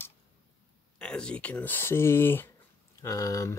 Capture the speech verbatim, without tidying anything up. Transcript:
As you can see, um,